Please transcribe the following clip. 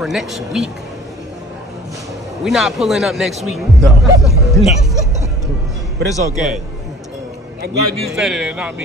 For next week. We not pulling up next week. No. No. But it's okay. I'm glad you said it and not me.